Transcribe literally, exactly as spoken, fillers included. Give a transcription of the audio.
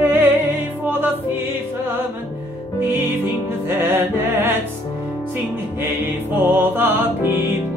Hey for the fishermen leaving their nets, sing hey for the people.